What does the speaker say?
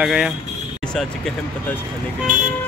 आ गया। आ चुके हैं हम पतासे खाने के लिए।